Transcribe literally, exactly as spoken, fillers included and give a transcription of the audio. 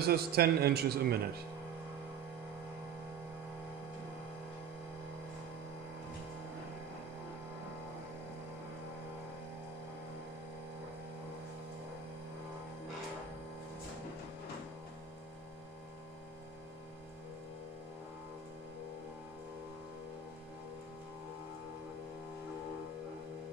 This is ten inches a minute.